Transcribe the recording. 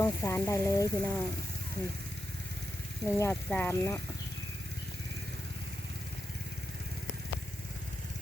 ลงสารได้เลยพี่น้อง นี่ยอดสามเนาะ